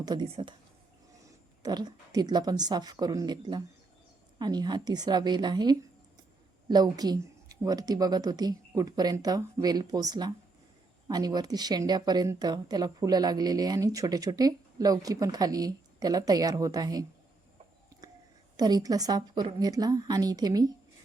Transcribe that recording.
नव्हतं दिसत, तर तिथला पण साफ करून घेतला. आणि हा तिसरा वेल आहे लौकी. वरती बघत होती कुठपर्यंत वेल पोचला आणि वरती शेंड्यापर्यंत त्याला फुलं लागलेले आणि छोटे छोटे लौकी पण खाली त्याला तयार होत आहे. तर इथला साफ करून घेतला आणि इथे मी.